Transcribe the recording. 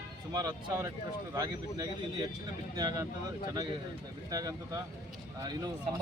ಸುಮಾರು 10,000 ಎಕರೆಷ್ಟು ರಾಗಿ ಬಿತ್ತನೆ ಆಗಿದೆ. ಇನ್ನು ಹೆಚ್ಚಿನ ಬಿತ್ತನೆ ಆಗೋಂಥದ್ದು, ಚೆನ್ನಾಗಿ ಬಿತ್ತನೆ ಆಗೋಂಥದ್ದು ಇನ್ನೂ.